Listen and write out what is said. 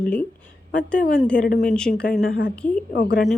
ಮತ್ತು ಒಂದೆರಡು ಮೆಣಸಿನ್ಕಾಯಿನ ಹಾಕಿ ಒಗ್ಗರಣೆ.